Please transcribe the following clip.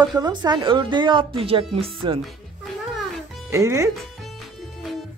Bakalım sen ördeğe atlayacakmışsın. Ama. Evet.